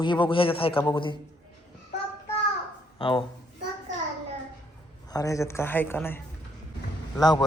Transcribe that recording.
ही बघू, ह्याच्यात आहे का बघू ती. हो, अरे ह्याच्यात काय आहे का नाही? लाव बरं.